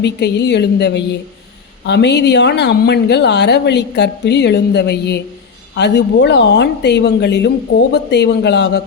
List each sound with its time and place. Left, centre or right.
0.0 s speech: left